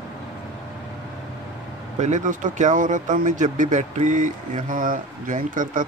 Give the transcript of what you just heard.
पहले दोस्तों क्या हो रहा था, मैं जब भी बैटरी यहाँ ज्वाइन करता।